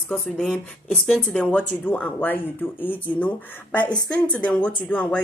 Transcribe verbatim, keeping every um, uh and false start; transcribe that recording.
Discuss with them, explain to them what you do and why you do it, you know. By explaining to them what you do and why.